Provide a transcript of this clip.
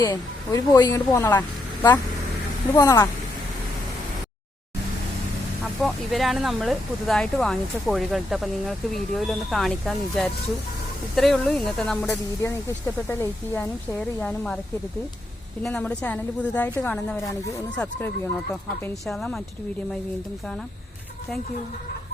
ഒരു പോയി, ഇങ്ങോട്ട് പോന്നോളാ, വാ ഇങ്ങോട്ട് പോന്നോളാ. അപ്പോൾ ഇവരാണ് നമ്മൾ പുതുതായിട്ട് വാങ്ങിച്ച കോഴികൾ. അപ്പോൾ നിങ്ങൾക്ക് വീഡിയോയിലൊന്ന് കാണിക്കാമെന്ന് വിചാരിച്ചു. ഇത്രയേ ഉള്ളൂ ഇന്നത്തെ നമ്മുടെ വീഡിയോ. നിങ്ങൾക്ക് ഇഷ്ടപ്പെട്ട ലൈക്ക് ചെയ്യാനും ഷെയർ ചെയ്യാനും മറക്കരുത്. പിന്നെ നമ്മുടെ ചാനൽ പുതുതായിട്ട് കാണുന്നവരാണെങ്കിൽ ഒന്ന് സബ്സ്ക്രൈബ് ചെയ്യണം കേട്ടോ. അപ്പോൾ ഇൻഷാല്ലാ മറ്റൊരു വീഡിയോയുമായി വീണ്ടും കാണാം. Thank.